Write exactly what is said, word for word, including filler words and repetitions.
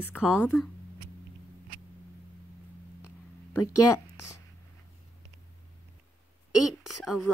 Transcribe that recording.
Called. But get eight of